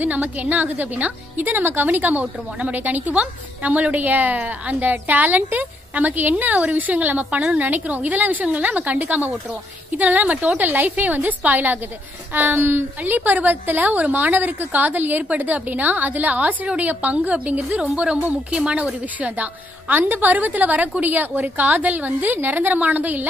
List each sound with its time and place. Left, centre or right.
0.0 s speech: right
12.4 s a woman's voice: right